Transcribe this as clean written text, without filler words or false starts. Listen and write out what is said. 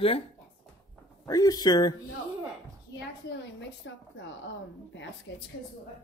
Yeah? Yes. Are you sure? No. He accidentally mixed up the baskets because.